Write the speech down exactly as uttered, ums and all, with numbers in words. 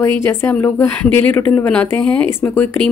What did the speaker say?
वही जैसे हम लोग डेली रूटीन में बनाते हैं, इसमें कोई क्रीम।